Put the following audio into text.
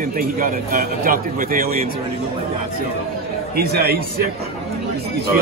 Didn't think he got abducted with aliens or anything like that. So he's sick. He's